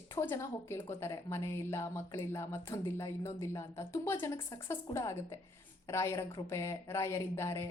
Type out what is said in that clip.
ಎಷ್ಟೋ ಜನ ಹೋಗಿ ಕೇಳ್ಕೊತಾರೆ, ಮನೆ ಇಲ್ಲ, ಮಕ್ಕಳಿಲ್ಲ, ಮತ್ತೊಂದಿಲ್ಲ, ಇನ್ನೊಂದಿಲ್ಲ ಅಂತ. ತುಂಬ ಜನಕ್ಕೆ ಸಕ್ಸಸ್ ಕೂಡ ಆಗುತ್ತೆ. ರಾಯರ ಕೃಪೆ, ರಾಯರಿದ್ದಾರೆ.